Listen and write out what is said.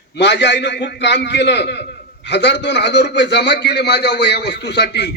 माझ्या आईनं खूप काम केलं, 1000-2000 रुपये जमा केले माझ्या या वस्तूसाठी.